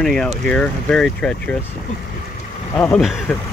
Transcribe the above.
Out here, very treacherous.